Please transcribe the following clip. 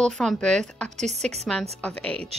From birth up to 6 months of age.